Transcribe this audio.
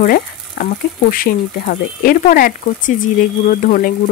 ধরে আমাকে কষিয়ে নিতে হবে। এরপর অ্যাড করছি জিরে গুঁড়ো, ধনে গুঁড়ো।